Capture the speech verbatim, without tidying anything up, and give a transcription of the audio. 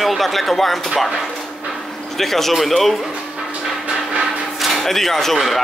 De hele dag lekker warm te bakken. Dus dit gaat zo in de oven. En die gaan zo in de